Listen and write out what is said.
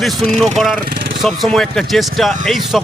শূন্য করার সবসময় একটা চেষ্টা এই।